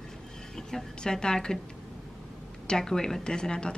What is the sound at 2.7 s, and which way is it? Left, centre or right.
A woman's voice, centre.